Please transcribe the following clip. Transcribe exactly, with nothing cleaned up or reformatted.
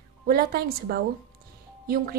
Wala tayong sabaw? Yung